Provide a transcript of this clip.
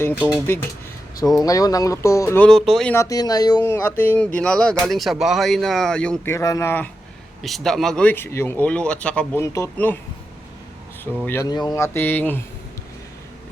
Tubig. So ngayon ang lulutuin natin ay yung ating dinala galing sa bahay na yung tira na isda, mga gawiks, yung ulo at saka buntot, no. So yan yung ating.